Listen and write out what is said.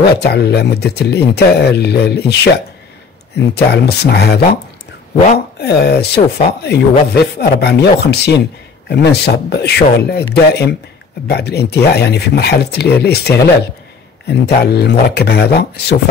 تاع مدة الإنشاء نتاع المصنع هذا، وسوف يوظف 450 منصب شغل دائم بعد الانتهاء، يعني في مرحلة الاستغلال نتاع المركب هذا. سوف.